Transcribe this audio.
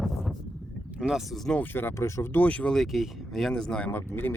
У нас знову вчора пройшов дощ великий, я не знаю, мабуть, міліметрів.